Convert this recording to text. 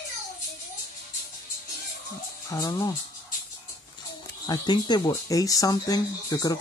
I don't know. I think they were 8 something. Yo creo.